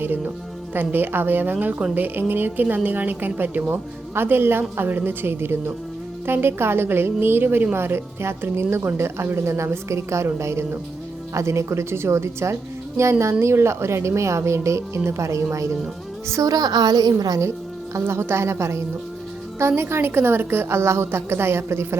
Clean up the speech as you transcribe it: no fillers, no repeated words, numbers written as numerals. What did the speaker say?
തന്റെ അവയവങ്ങൾ കൊണ്ട് എങ്ങനെയൊക്കെ നന്ദി കാണിക്കാൻ പറ്റുമോ അതെല്ലാം അവിടുന്ന് ചെയ്തിരുന്നു. തന്റെ കാലുകളിൽ നീര് വരുമാറ് രാത്രി നിന്നുകൊണ്ട് അവിടുന്ന് നമസ്കരിക്കാറുണ്ടായിരുന്നു. അതിനെക്കുറിച്ച് ചോദിച്ചാൽ ഞാൻ നന്ദിയുള്ള ഒരടിമയാവേണ്ടേ എന്ന് പറയുമായിരുന്നു. സൂറ ആല് ഇമ്രാനിൽ അള്ളാഹു തആല പറയുന്നു, നന്ദി കാണിക്കുന്നവർക്ക് അള്ളാഹു തക്കതായ പ്രതിഫലം.